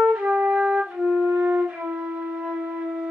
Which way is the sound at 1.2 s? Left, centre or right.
Right.